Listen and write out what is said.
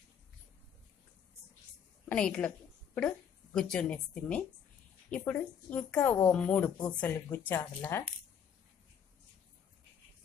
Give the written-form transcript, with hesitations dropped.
మనం ఇట్లా ఇప్పుడు గుచ్చునేస్తుంది. ఇప్పుడు ఇంకా ఓ 3 పూసలు గుచ్చావల.